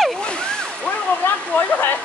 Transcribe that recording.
อุ้ยมันน่ากลัวใช่ไหม